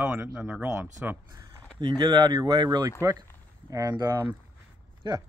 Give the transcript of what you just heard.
And they're gone. So you can get it out of your way really quick. And yeah.